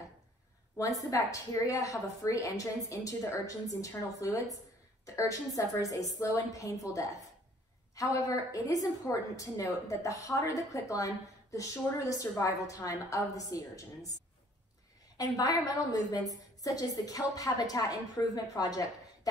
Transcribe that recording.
Once the bacteria have a free entrance into the urchin's internal fluids, the urchin suffers a slow and painful death. However, it is important to note that the hotter the quicklime, the shorter the survival time of the sea urchins. Environmental movements such as the Kelp Habitat Improvement Project.